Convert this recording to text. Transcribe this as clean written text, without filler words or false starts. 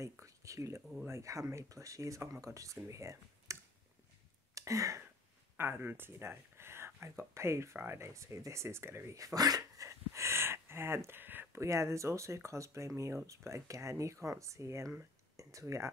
Like cute little like handmade plushies. Oh my god, she's gonna be here. And you know, I got paid Friday, so this is gonna be fun. But yeah, there's also cosplay meetups, but again, you can't see them until you're